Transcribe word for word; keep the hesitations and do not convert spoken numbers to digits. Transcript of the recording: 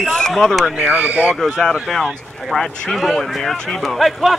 Smother in there. The ball goes out of bounds. Brad Chamberlain there. Chambo.